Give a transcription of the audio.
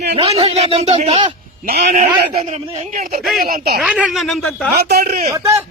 ನಾನ್ ಹೇಳ್ದೆ ನಮ್ದು ಅಂತ. ನಾನ್ ಹೇಳ್ದೆ ಅಂತಂದ್ರೆ ಮನೆ ಹೆಂಗ್ ಹೇಳ್ತಾರೆ ತೆಗಿಯಲ್ಲ ಅಂತ? ನಾನ್ ಹೇಳ್ದೆ ನಮ್ದಂತ. ಮಾತಾಡ್ರಿ. ಮತ್ತೆ?